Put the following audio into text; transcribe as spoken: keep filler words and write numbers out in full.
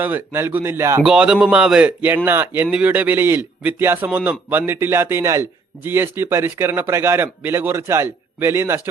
നൽകുന്നില്ല. ഗോതമ്പ് മാവ്, എണ്ണ എന്നിവയുടെ വിലയിൽ വ്യത്യാസമൊന്നും വന്നിട്ടില്ലാത്തതിനാൽ G S T പരിഷ്കരണ പ്രകാരം വില കുറച്ചാൽ വലിയ നഷ്ടം.